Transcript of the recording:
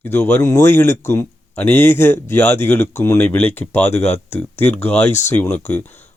இதோ வரும் நோய்களுக்கும் அநேக வியாதிகளுக்கும் உன்னை விலக்கி பாதுகாத்து தீர்க்க ஆயுசை உனக்கு.